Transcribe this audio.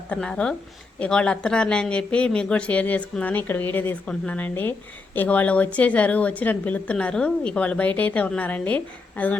వస్తున్నారు. ఇక వాళ్ళు వస్తున్నారులే అని చెప్పి మీకు కూడా షేర్ చేసుకున్నాను, ఇక్కడ వీడియో తీసుకుంటున్నానండి. ఇక వాళ్ళు వచ్చేసారు, వచ్చి నన్ను పిలుస్తున్నారు. ఇక వాళ్ళు బయట అయితే ఉన్నారండి. అది.